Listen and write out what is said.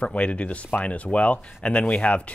Way to do the spine as well. And then we have